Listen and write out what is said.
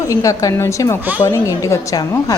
ఇంకా అక్కడి నుంచి మొక్కుకొని ఇంటికి వచ్చాము.